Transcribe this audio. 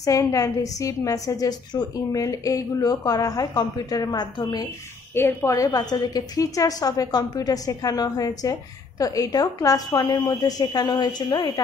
Send and receive messages through email, এইগুলো করা হয় কম্পিউটারের মাধ্যমে। এরপরে বাচ্চাদেরকে features of A computer শেখানো হয়েছে। তো এটাও ক্লাস ওয়ানের মধ্যে শেখানো হয়েছিল। এটা।